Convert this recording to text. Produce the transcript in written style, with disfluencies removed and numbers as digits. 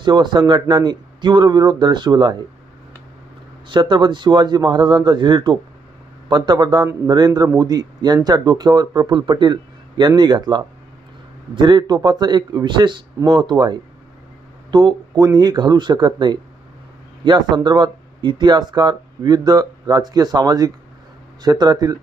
व संघटनांनी तीव्र विरोध दर्शवला आहे. छत्रपती शिवाजी महाराजांचा झिरीटोप पंतप्रधान नरेंद्र मोदी यांच्या डोक्यावर प्रफुल्ल पटेल यांनी घातला. झिरीटोपाचं एक विशेष महत्त्व आहे, तो कोणीही घालू शकत नाही. या संदर्भात इतिहासकार, विविध राजकीय, सामाजिक क्षेत्रातील.